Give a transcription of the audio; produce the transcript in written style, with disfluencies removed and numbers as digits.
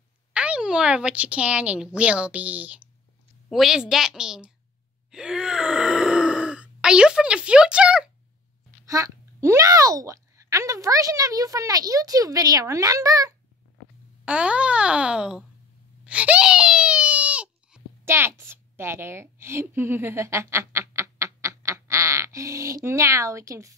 I'm more of what you can and will be. What does that mean? Are you from the future? Huh? No! I'm the version of you from that YouTube video, remember? Oh. That's better. Now we can